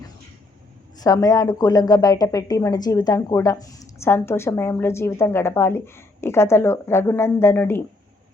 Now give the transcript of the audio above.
సమయానుకూలంగా బయటపెట్టి మన జీవితం కూడా సంతోషమయంలో జీవితం గడపాలి. ఈ కథలో రఘునందనుడి.